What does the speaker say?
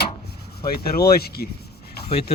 Файтерочки.